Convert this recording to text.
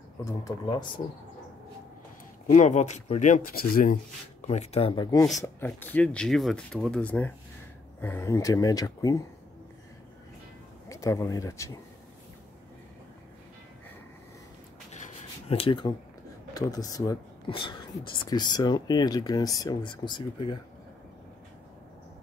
Odontoglossum. Vou dar uma volta aqui por dentro, pra vocês verem como é que tá a bagunça. Aqui é a diva de todas, né? A Intermédia Queen, que tava lá em Irati. Aqui com toda a sua descrição e elegância. Vamos ver se consigo pegar.